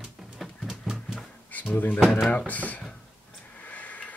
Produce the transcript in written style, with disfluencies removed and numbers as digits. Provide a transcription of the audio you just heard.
Smoothing that out.